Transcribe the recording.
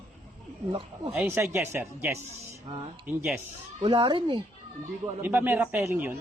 Naku. Ay, sa Jess, sir. Jess. Ha? Yung Jess. Wala rin eh. Hindi ko alam. Di ba may rappelling yun?